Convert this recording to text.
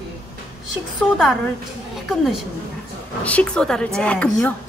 식소다를 조금 넣으시면 돼요. 식소다를 조금요?